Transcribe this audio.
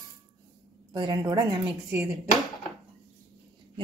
അപ്പോൾ രണ്ടും കൂടെ ഞാൻ മിക്സ് ചെയ്തിട്ട്.